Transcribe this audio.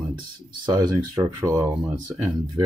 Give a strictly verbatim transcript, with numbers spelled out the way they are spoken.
Sizing structural elements, and